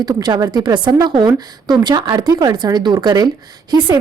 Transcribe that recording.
तुमच्यावरती प्रसन्न होऊन तुमच्या आर्थिक अडचणी दूर करेल. ही सेवा.